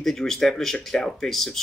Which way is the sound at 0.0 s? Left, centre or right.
Centre.